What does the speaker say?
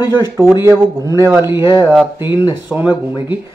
जो स्टोरी है वो घूमने वाली है, 3 हिस्सों में घूमेगी।